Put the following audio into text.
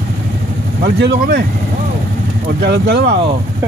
Margelo kami. O, dalawa-dalawa, oh.